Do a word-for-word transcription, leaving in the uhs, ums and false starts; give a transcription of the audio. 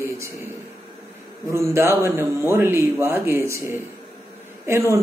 છે, વૃંદાવન મોરલી વાગે છે, એનો.